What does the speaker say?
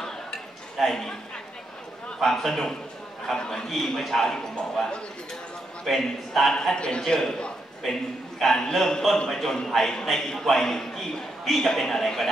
ได้มี ความสนุกนะครับเหมือนที่เมื่อเช้าที่ผมบอกว่า เป็น Start Adventure เป็นการเริ่มต้นผจญภัยในอีกวัยหนึ่งที่พี่จะเป็นอะไรก็ได้